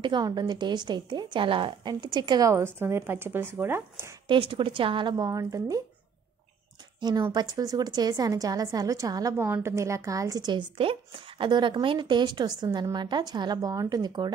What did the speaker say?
ఉంటుంది టేస్ట్ అయితే చాలా, అంటే చిక్కగా వస్తుంది పచ్చి పులుసు కూడా, టేస్ట్ కూడా చాలా బాగుంటుంది. నేను పచ్చి పులుసు కూడా చేశాను చాలాసార్లు, చాలా బాగుంటుంది. ఇలా కాల్చి చేస్తే అదో రకమైన టేస్ట్ వస్తుందన్నమాట, చాలా బాగుంటుంది కూడా.